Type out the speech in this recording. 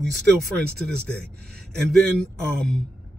We still friends to this day. And then